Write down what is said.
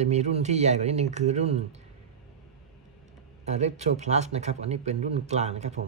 จะมีรุ่นที่ใหญ่กว่านิดนึงคือรุ่น Retro Plus นะครับ อันนี้เป็นรุ่นกลางนะครับผม